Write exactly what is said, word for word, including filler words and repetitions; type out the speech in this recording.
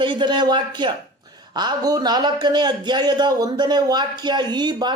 ಐದನೇ ವಾಕ್ಯ ಹಾಗೂ ನಾಲ್ಕನೇ ಅಧ್ಯಾಯದ ಒಂದನೇ ವಾಕ್ಯ ಈ ಭಾಗ.